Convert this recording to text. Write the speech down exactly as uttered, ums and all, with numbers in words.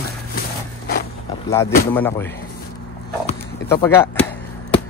Uploaded naman ako eh. Ito paga.